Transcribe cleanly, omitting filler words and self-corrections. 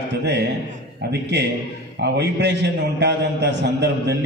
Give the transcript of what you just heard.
ಆಗ್ತದೆ. ಅದಕ್ಕೆ ಆ ವೈಬ್ರೇಷನ್ ಉಂಟಾದಂಥ ಸಂದರ್ಭದಲ್ಲಿ.